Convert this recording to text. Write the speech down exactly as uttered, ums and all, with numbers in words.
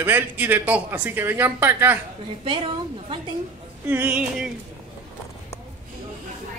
Ver y de todo. Así que vengan para acá. Los espero, no falten.